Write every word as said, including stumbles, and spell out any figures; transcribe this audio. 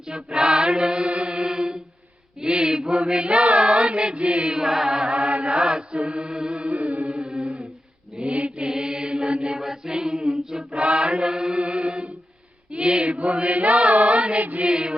ప్రాణం ఈ భువిలోని జీవరాశుల్, నీటిలో నివసించు ప్రాణం ఈ భువిలోని జీవ.